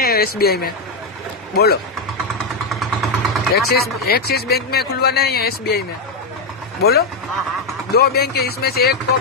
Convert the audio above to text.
SBI में? बोलो। Axis bank में खुलवाना है या एसबीआई में? बोलो। दो बैंक है, इसमें से एक को।